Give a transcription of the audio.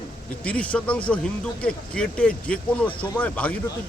যে 30% হিন্দুকে কেটে যে কোনো সময় ভাগীরথী।